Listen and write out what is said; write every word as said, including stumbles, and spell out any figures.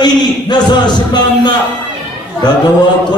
Ini nasa simbahan na. Gagawa ko.